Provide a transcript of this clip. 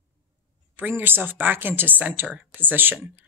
Bring yourself back into center position.